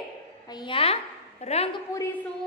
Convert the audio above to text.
અહીંયા રંગ પૂરીશું.